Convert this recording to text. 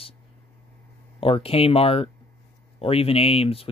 or Kmart, or even Ames.